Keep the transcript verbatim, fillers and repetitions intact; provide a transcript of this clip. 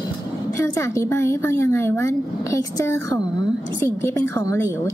แพลจะอธิบายให้ฟังยังไงว่า texture ของสิ่งที่เป็นของเหลว